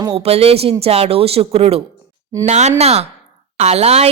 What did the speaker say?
ఉపదేశించాడు శుక్రుడు. నాన్న, అలా.